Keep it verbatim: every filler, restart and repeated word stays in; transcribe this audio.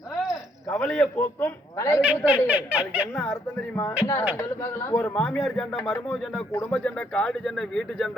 கவலையை போக்கும் கலை கூத்தாடிகள். அதுக்கு என்ன அர்த்தம் தெரியுமா? என்ன அர்த்தம் சொல்லு பார்க்கலாம். ஒரு மாமியார் சண்டை, மருமக சண்டை, குடும்ப சண்டை, காடு சண்டை, வீட்டு சண்டை.